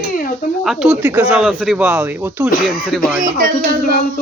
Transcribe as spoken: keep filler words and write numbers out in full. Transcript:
А тут ти казала, зривали. Отут же як зривали. А тут зривали.